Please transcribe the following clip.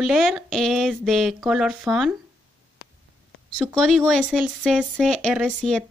Es de Colorfun. Su código es el CCR7.